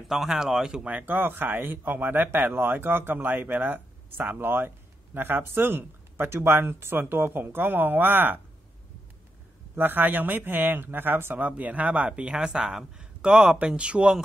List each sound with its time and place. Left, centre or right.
0.1 s a man's voice: centre
0.8 s speech: right
9.8 s a man's voice: right; by 14.1 s centre